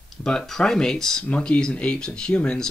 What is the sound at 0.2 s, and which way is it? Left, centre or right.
Speech, centre.